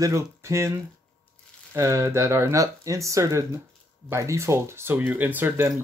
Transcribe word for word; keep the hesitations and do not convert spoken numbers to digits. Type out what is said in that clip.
Little pin uh, that are not inserted by default, so you insert them.